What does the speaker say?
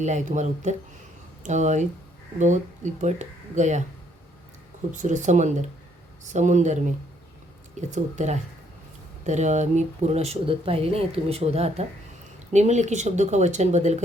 आहे तुम्हाला उत्तर. बहुत लिपट गया खूबसूरत समंदर, समुंदर में याचं उत्तर आहे. तर मी पूर्ण शोधत पाहिले नाही, तुम्ही शोधा आता. निम्नलिखित शब्दों का वचन बदलकर.